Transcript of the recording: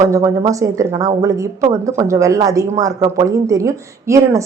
கொஞ்சம் கொஞ்சமாக சேர்த்துருக்கேன்னா உங்களுக்கு இப்போ வந்து கொஞ்சம் வெல்லம் அதிகமாக இருக்கிற போலையும் தெரியும். ஈரண.